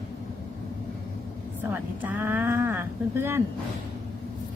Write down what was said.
สวัสดีจ้า เพื่อนๆ